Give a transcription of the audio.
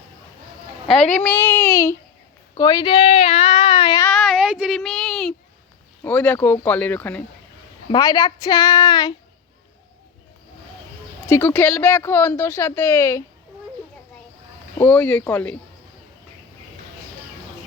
এই রিমি কই রে, আয় আয়, এই যে রিমি, ওই দেখো কলের ওখানে ভাই রাখছে, আয়। চিকু খেলবে এখন তোর সাথে, ওই যে কলে।